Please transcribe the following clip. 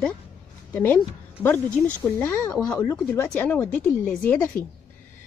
تمام. برضو دي مش كلها، وهقول لكم دلوقتي أنا وديت الزيادة فين.